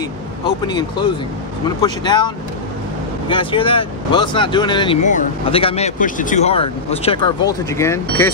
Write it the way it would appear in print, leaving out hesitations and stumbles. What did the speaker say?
opening and closing. So I'm gonna push it down. You guys hear that? Well, it's not doing it anymore. I think I may have pushed it too hard. Let's check our voltage again. Okay,